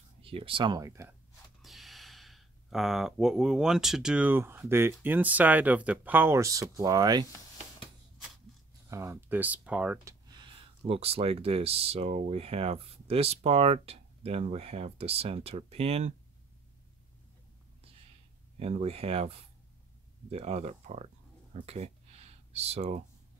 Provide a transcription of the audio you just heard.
Here, something like that. What we want to do, the inside of the power supply, this part looks like this. So we have this part, then we have the center pin, and we have the other part. Okay, so